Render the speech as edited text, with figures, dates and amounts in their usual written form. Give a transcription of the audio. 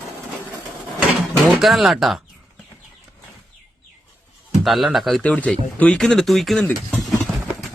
മൂർഖനല്ലാട്ടാ, തല്ലണ്ട, കഴുത്തെ പിടിച്ചായി. തുയിക്കുന്നുണ്ട് തുയിക്കുന്നുണ്ട്.